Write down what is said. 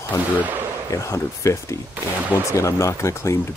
100 and 150. And once again, I'm not going to claim to